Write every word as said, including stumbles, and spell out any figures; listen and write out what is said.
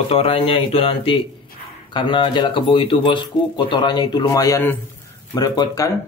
Kotorannya itu nanti, karena jalak kebo itu bosku, kotorannya itu lumayan merepotkan.